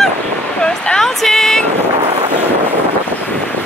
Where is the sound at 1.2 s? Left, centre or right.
Centre.